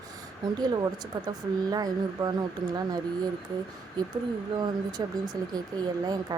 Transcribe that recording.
உண்டியலை உடச்சி பார்த்தா ஃபுல்லாக 500 ரூபா நோட்டுங்களாம் நிறைய இருக்குது. எப்படி இவ்வளோ வந்துச்சு அப்படின்னு சொல்லி கேட்க, எல்லாம் என்.